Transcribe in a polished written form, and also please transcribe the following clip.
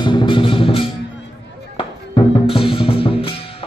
(no speech)